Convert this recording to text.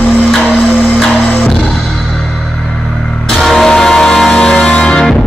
(no speech)